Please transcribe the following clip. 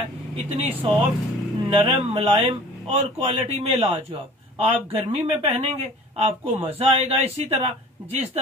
इतनी सॉफ्ट, नरम, मुलायम और क्वालिटी में लाजवाब। आप गर्मी में पहनेंगे, आपको मजा आएगा। इसी तरह जिस तरह।